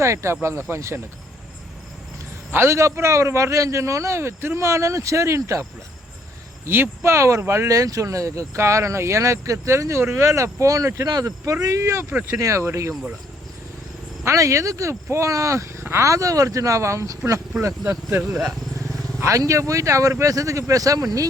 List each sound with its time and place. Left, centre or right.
0.0 s a man's voice: right
2.5 s a man's voice: right
6.7 s speech: right
7.7 s a man's voice: right
11.0 s a man's voice: right
14.3 s a man's voice: right
18.2 s speech: centre
19.5 s a man's voice: right